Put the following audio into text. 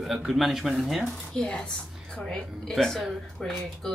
Good management in here? Yes, correct. It's a very good.